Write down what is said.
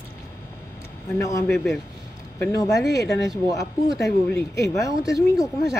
Anak orang bebel. Penuh balik dan nasi bawa apa tak ibu beli. Eh, barang untuk seminggu aku masak.